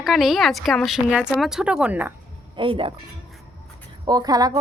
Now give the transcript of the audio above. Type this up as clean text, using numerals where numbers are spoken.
একা নেই, আজকে আমার সঙ্গে আছে আমার ছোট কন্যা। এই দেখো, ও খেলা।